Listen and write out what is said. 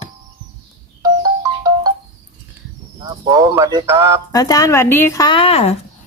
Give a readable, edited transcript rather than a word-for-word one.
ครับผมสวัสดีครับ อาจารย์สวัสดีค่ะ